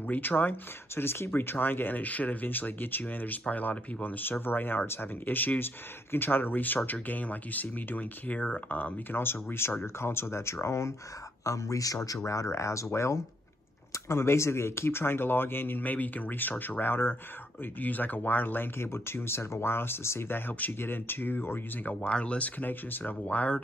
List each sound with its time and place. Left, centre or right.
0.0 s speech: left
0.9 s speech: left
9.2 s speech: left
11.4 s speech: left
17.7 s speech: left
22.1 s speech: left
22.6 s speech: left